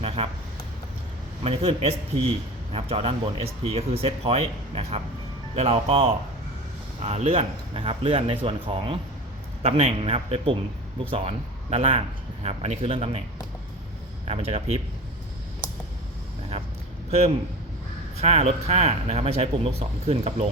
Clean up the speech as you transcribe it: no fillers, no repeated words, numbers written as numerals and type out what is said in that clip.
นะครับ มันจะขึ้น SP นะครับจอด้านบน SP ก็คือ set point นะครับ แล้วเราก็ เลื่อนนะครับ เลื่อนในส่วนของ ตำแหน่งนะครับโดยปุ่มลูกศรด้านล่างนะครับ อันนี้คือเลื่อนตำแหน่ง มันจะกระพริบ นะครับ เพิ่ม ค่าลดค่านะครับไม่ใช้ปุ่มลูกศรขึ้นกับลง